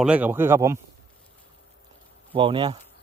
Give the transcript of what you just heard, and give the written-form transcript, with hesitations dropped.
เลยกับคือครับผม เว้าเนี่ย